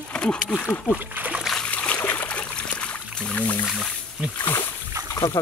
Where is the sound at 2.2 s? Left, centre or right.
Left.